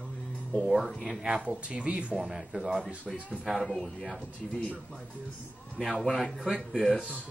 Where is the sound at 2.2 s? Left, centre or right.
Centre.